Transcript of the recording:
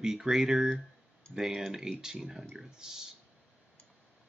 Be greater than 18 hundredths.